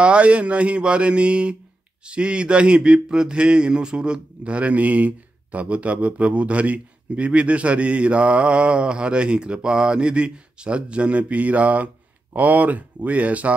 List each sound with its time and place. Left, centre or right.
0.0 s speech: right